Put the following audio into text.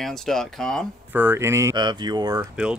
Hands.com for any of your building.